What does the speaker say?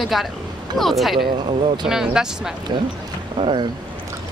Got it a little tighter. A little tighter. You know, that's just my opinion. Yeah. All right.